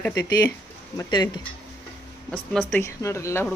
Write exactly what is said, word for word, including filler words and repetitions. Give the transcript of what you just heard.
ಆಕತೈತಿ. ಮತ್ತೇನೈತಿ, ಮಸ್ತ್ ಮಸ್ತ್ ನೋಡ್ರಿ ಎಲ್ಲ ಹುಡುಗ.